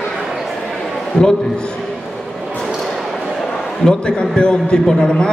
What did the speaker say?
Lotes. Lote campeón tipo normal.